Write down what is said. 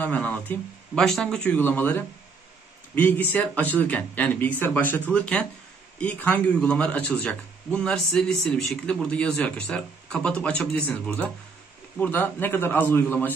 Hemen anlatayım. Başlangıç uygulamaları bilgisayar açılırken, yani bilgisayar başlatılırken ilk hangi uygulamalar açılacak? Bunlar size listeli bir şekilde burada yazıyor arkadaşlar. Kapatıp açabilirsiniz burada. Burada ne kadar az uygulama.